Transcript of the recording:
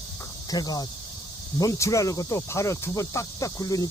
걔가 멈추라는 것도 발을 두 번 딱딱 굴르니까.